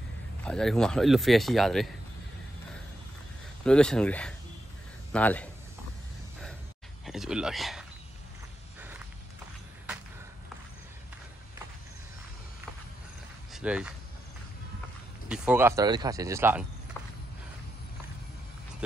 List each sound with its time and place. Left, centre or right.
0.4 s a man's voice: centre
3.6 s a man's voice: centre
7.1 s a man's voice: centre
13.5 s speech: centre
15.2 s speech: centre